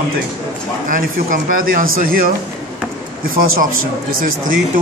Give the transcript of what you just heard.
Something. And if you compare the answer here, the first option, this is 3 2.